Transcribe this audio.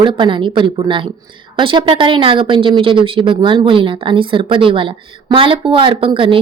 गोडपणाने परिपूर्ण आहे. अशा प्रकारे नागपंचमीच्या दिवशी भगवान भोलेनाथ आणि सर्पदेवाला मालपुवा अर्पण करणे.